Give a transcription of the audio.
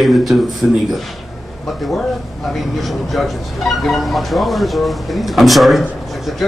Gave it to Feniga. But they were, I mean, usual judges. They were Montrealers or Canadians? I'm sorry? Like the